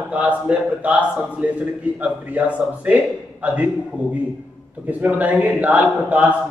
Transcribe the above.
प्रकाश में प्रकाश संश्लेषण की अभिक्रिया सबसे अधिक होगी। तो किसमें बताएंगे? लाल प्रकाश।